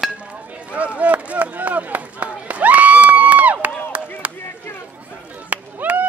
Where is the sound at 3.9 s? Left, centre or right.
Right.